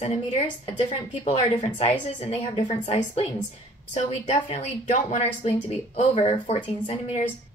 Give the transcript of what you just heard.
Centimeters. Different people are different sizes and they have different size spleens. So we definitely don't want our spleen to be over 14 centimeters.